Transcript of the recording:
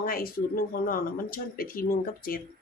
ง่ายอีกสูตรหนึ่งของน้องนะมันชนไปที่1กับ7